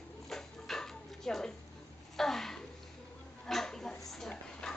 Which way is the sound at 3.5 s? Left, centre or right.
Centre.